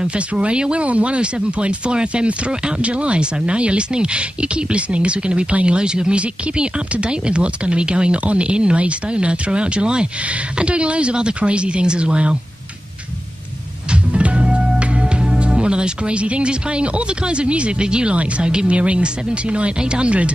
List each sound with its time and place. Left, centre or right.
0.3 s speech: right
14.1 s music: right
18.1 s speech: right